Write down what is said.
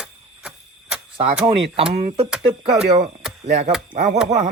สาเข้านี่ตำตึ๊บตึ๊บข้าวเดียวแหละครับเอาพ่อ